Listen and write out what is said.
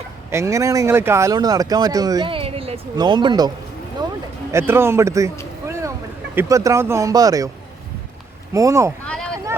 എങ്ങനെയാണ് നിങ്ങൾ കാലുകൊണ്ട് നടക്കാൻ പറ്റുന്നത്? നോമ്പുണ്ടോ? എത്ര നോമ്പെടുത്ത്? ഇപ്പൊ എത്രാമത്തെ നോമ്പാ അറിയോ? മൂന്നോ?